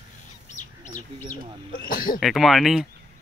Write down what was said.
اک مارنی اے۔